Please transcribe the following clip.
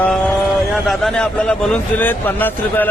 या दादाने आपल्याला बलून्स दिलेत 50 रुपयाला.